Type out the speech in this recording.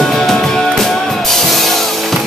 (no speech)